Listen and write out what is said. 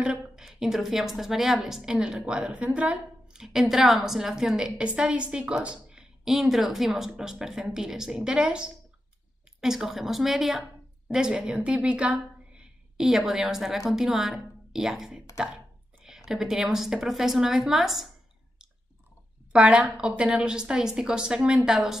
Introducíamos estas variables en el recuadro central, entrábamos en la opción de estadísticos, introducimos los percentiles de interés, escogemos media, desviación típica y ya podríamos darle a continuar y aceptar. Repetiremos este proceso una vez más para obtener los estadísticos segmentados.